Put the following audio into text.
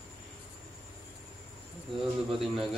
இது வந்து பார்த்திங்கனாக்கா.